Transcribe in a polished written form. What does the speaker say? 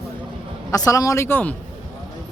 আসসালামু আলাইকুম।